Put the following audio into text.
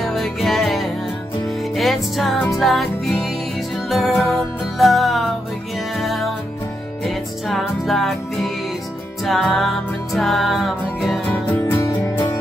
Again. It's times like these you learn to love again. It's times like these, time and time again.